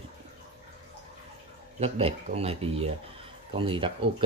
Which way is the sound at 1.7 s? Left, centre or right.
Centre.